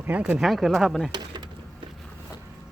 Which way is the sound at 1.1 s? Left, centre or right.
Right.